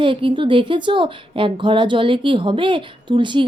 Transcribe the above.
কিন্তু দেখেছো, এক ঘড়া জলে কি হবে? তুলসী।